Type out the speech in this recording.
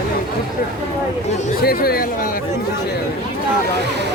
শেষ হয়ে গেল মেলা, শেষ হয়ে গেল।